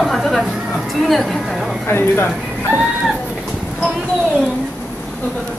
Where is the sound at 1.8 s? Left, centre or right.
Left.